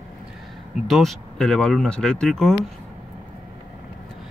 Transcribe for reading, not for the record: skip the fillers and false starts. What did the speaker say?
Dos elevalunas eléctricos.